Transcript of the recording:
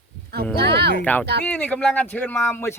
เอา เก้า เก้า นี่กำลังอัญเชิญมาเมื่อ